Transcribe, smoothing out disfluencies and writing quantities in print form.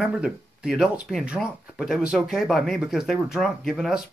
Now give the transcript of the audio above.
Remember the adults being drunk, but that was okay by me because they were drunk, giving us